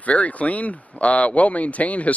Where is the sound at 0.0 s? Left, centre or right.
Left.